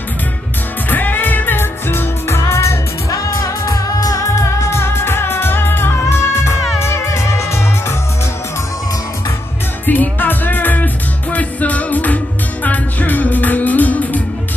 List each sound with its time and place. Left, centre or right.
0.8 s music: left
9.8 s music: left